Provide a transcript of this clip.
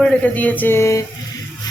রেখে দিয়েছে।